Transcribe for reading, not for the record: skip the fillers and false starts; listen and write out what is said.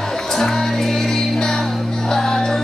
Tidy now.